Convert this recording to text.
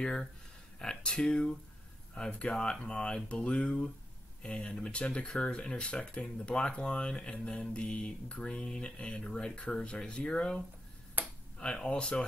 Here at 2, I've got my blue and magenta curves intersecting the black line, and then the green and red curves are 0. I also